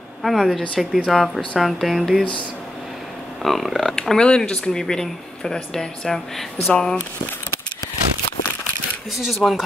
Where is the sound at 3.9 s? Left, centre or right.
Centre.